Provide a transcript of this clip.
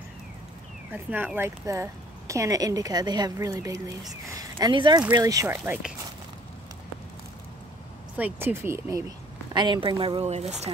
That's not like the Canna indica. They have really big leaves. And these are really short, like it's like 2 feet maybe. I didn't bring my ruler this time.